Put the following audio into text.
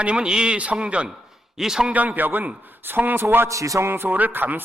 하나님은 이 성전 벽은 성소와 지성소를